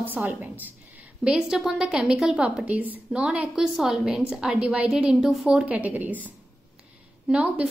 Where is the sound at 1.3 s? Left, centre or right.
Centre; by 6.3 s right.